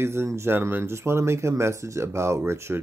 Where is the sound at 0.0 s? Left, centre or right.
Right.